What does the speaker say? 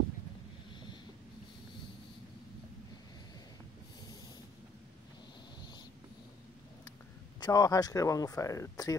Tja, här ska det vara ungefär 3